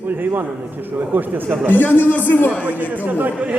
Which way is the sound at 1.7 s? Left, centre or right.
Left.